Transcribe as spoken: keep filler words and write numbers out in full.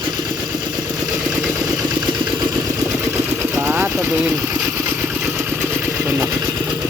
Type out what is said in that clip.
ปลาตะบืน คุณนะ